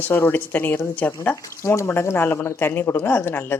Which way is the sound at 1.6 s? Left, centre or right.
Left.